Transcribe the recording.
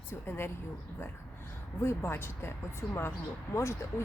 Цю енергію вверх. Ви бачите оцю магму, можете.